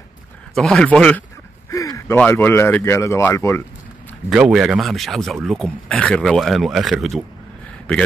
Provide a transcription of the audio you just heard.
صباح الفل، صباح الفل يا رجاله، صباح الفل. الجو يا جماعة مش عاوز أقول لكم، آخر روقان واخر هدوء بجد.